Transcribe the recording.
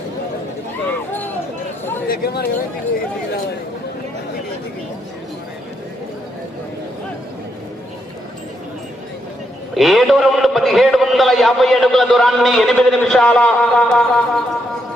ఏడో రౌండ్ 1750 అడుగుల దూరాన్ని 8 నిమిషాల.